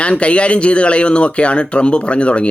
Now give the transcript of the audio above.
ഞാൻ കൈകാര്യം ചെയ്ത് കളയുമെന്നുമൊക്കെയാണ് ട്രംപ് പറഞ്ഞു തുടങ്ങിയത്.